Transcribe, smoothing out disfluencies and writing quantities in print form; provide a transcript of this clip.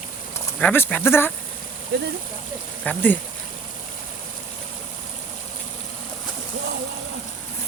రమేష్ పెద్దదిరా, పెద్దది.